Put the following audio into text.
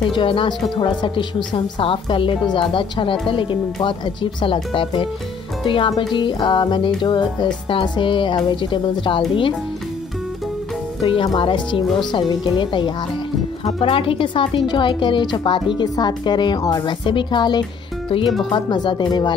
जो है ना इसको थोड़ा सा टिश्यू से हम साफ़ कर लें तो ज़्यादा अच्छा रहता है, लेकिन बहुत अजीब सा लगता है फिर। तो यहाँ पर जी मैंने जो इस तरह से वेजिटेबल्स डाल दिए हैं, तो ये हमारा steam roast serving के लिए तैयार है। आप पराठे के साथ इंजॉय करें, चपाती के साथ करें और वैसे भी खा लें, तो ये बहुत मज़ा देने वाला।